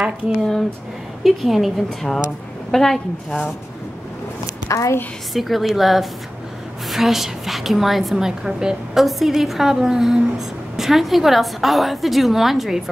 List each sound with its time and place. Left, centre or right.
0.3 s speech: centre
1.2 s a woman's voice: centre
4.6 s a woman's voice: left
5.3 s a woman's voice: centre
8.3 s a woman's voice: centre